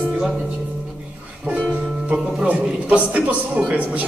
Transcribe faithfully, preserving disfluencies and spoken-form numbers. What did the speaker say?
Співати чи? Попробуй. Пос- Ти послухай спочатку.